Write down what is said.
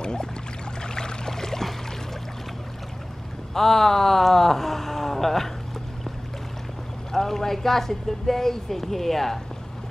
Ah! Oh my gosh, it's amazing here.